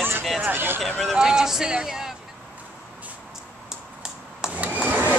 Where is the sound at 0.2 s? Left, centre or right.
Centre.